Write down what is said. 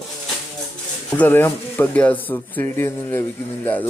നമുക്കറിയാം, ഇപ്പം gas subsidy ഒന്നും ലഭിക്കുന്നില്ല.